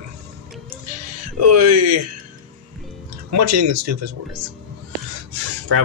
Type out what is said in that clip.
Oy. How much do you think this tooth is worth? Probably.